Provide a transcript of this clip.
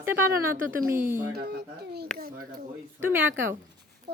পারো না তো তুমি। তুমি আঁকাও।